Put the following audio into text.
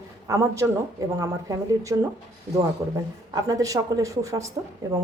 আমার জন্য এবং আমার ফ্যামিলির জন্য দোয়া করবেন। আপনাদের সকলের সুস্বাস্থ্য এবং